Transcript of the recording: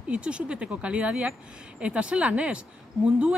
Itxusupeteko kalidadiak, eta zelan ez, mundu.